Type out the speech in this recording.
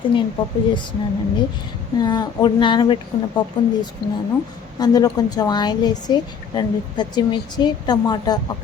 నేను పప్పు చేస్తున్నానండి. నానబెట్టుకున్న పప్పును తీసుకున్నాను. అందులో కొంచెం ఆయిల్ వేసి 2 పచ్చిమిర్చి, టమాటా ఒక.